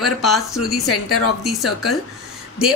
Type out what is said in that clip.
Pass through the center of the circle. They